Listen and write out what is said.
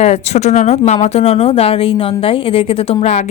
ছোট ননদ, মামাতো ননদ আর এই নন্দাই, এদেরকে তো তোমরা আগে।